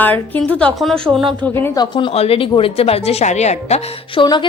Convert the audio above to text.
আর কিন্তু তখনও সৌনক ঢোকেনি, তখন অলরেডি ঘড়িতে বাজে 8:30। সৌনকের।